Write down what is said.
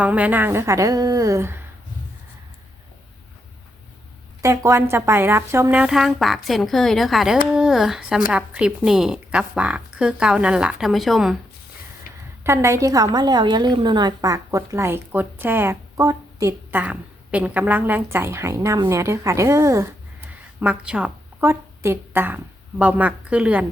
ของแม่นางเด้อค่ะเด้อ แต่ก่อนจะไปรับชมแนวทางฝากเช่นเคยเด้อค่ะเด้อสำหรับคลิปนี้กับฝากคือเก่านั่นละท่านผู้ชม ท่านใดที่เข้ามาแล้วอย่าลืมหน่อยฝากกดไลค์กดแชร์กดติดตาม เป็นกำลังแรงใจให้นำเนี่ยเด้อค่ะเด้อ มักชอบกดติดตามบ่มักคือเลื่อน